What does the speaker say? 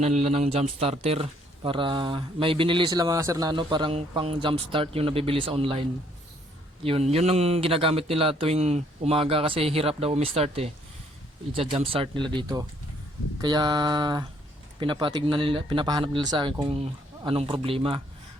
Nila ng jump starter para may binili sila, mga sir, na ano, parang pang jump start yung nabibili sa online. Yun ang ginagamit nila tuwing umaga kasi hirap daw umi-start eh. I-jump start nila dito. Kaya pinapatignan nila, pinapahanap nila sa akin kung anong problema.